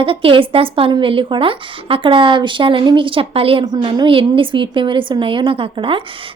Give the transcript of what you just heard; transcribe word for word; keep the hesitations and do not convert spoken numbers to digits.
కేసుదాస్ పాలెం వెళ్ళి కూడా అక్కడ విషయాలన్నీ మీకు చెప్పాలి అనుకున్నాను. ఎన్ని స్వీట్ మెమరీస్ ఉన్నాయో నాకు అక్కడ.